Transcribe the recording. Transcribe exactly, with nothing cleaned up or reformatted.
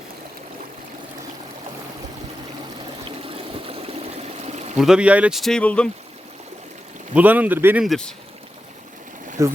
Burada bir yayla çiçeği buldum. Bulanındır, benimdir. Hızlı.